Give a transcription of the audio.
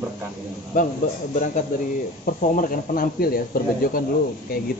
Berkarya. Bang, berangkat dari performer kan, penampil ya, Super Bejo kan dulu kayak gitu.